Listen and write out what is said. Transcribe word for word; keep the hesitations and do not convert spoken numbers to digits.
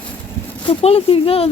তো পলিথিন।